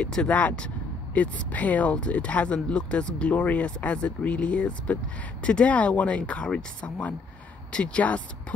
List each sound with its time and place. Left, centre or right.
0.0 s speech: centre